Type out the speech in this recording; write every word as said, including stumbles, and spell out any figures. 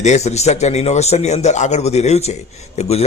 દેશ research and ઇનોવેશનની અંદર આગળ વધી રહ્યું છે, તે ગુજરાત.